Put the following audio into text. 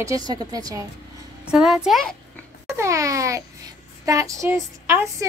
I just took a picture. So that's it. That's just us.